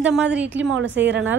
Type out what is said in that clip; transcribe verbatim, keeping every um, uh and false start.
இந்த மாதிரி இட்லி மாவில் செய்கிறனால.